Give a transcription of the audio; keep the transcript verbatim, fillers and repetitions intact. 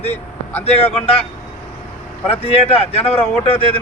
అంతేకాకుండా ప్రతి ఏటా జనవరి ఒకటో తేదీ.